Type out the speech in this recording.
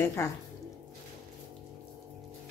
เลยค่ะ